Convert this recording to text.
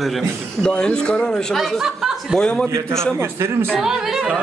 Veremedim. Daha henüz karar aşaması. Boyama bitmiş ama. Gösterir misin?